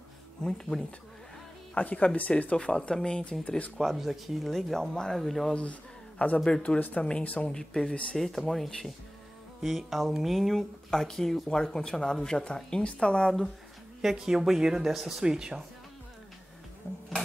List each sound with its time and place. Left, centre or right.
0.4 s speech: centre
1.8 s speech: left
2.5 s speech: left
3.4 s speech: left
3.8 s speech: centre
5.5 s speech: left
6.4 s speech: left
7.4 s speech: centre
9.6 s speech: centre; by 13.3 s left
14.0 s speech: centre
15.2 s speech: centre